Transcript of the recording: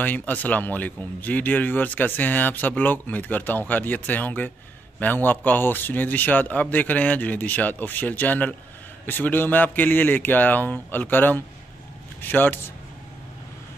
अस्सलाम वालेकुम जी dear viewers, कैसे हैं आप सब लोग? उम्मीद करता हूँ खैरियत से होंगे। मैं हूं आपका होस्ट जुनैद इरशाद, आप देख रहे हैं जुनैद इरशाद ऑफिशियल चैनल। इस वीडियो में आपके लिए लेके आया हूं अलकरम शर्ट्स।